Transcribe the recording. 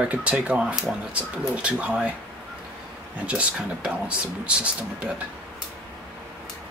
I could take off one that's up a little too high and just kind of balance the root system a bit.